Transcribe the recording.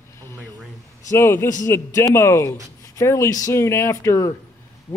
I'm gonna make it rain. So this is a demo fairly soon after.